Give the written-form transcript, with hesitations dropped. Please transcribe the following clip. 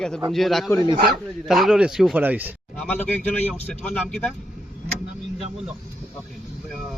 ঠিক আছে, বঞ্জিয়ে রাগ করে নিছে, তাদেরও রেস্কিউ করা হয়েছে। আমার লোকে একজন ইয়ে উঠছে, তোমার নাম কি তা? আমার নাম ইনজামুল হক। ওকে।